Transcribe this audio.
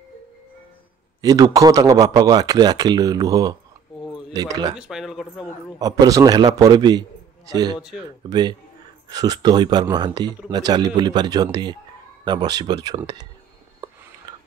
ଏ ଦୁଃଖ ତାଙ୍କ ବାପାଙ୍କ ଆଖିରେ ଆଖି ଲୁହ ଦେଇଥିଲା। ଅପରେସନ୍ ହେଲା ପରେ ବି ସେ ଏବେ ସୁସ୍ଥ ହୋଇପାରୁନାହାନ୍ତି, ନା ଚାଲି ବୁଲି ପାରୁଛନ୍ତି ନା ବସି ପାରୁଛନ୍ତି।